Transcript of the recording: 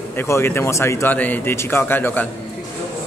El juego que tenemos habitual de Chicago acá local.